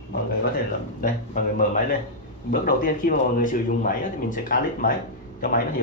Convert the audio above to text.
Mọi người có thể là đây, mọi người mở máy lên. Bước đầu tiên khi mà mọi người sử dụng máy thì mình sẽ calib máy cho máy nó hiểu.